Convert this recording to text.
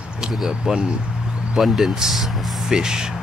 Look at the abundance of fish.